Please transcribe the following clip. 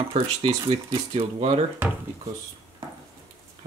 Purge this with distilled water because